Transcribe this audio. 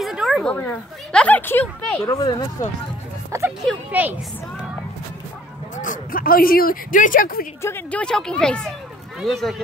He's adorable. That's a cute face. Get over there next to us. That's a cute face. Oh, you do a choking face. Give me a second.